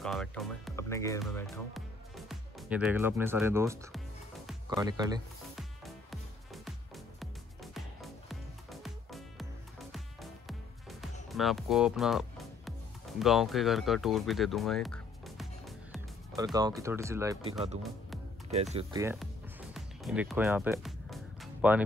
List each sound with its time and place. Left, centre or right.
0.0 s music: centre
4.5 s speech: centre
5.6 s music: centre
11.2 s speech: centre
13.2 s music: centre
16.5 s speech: centre
19.7 s music: centre